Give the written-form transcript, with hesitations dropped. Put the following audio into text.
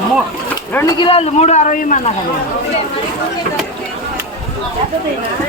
2 కిలోలు 360 అన్నా కదా.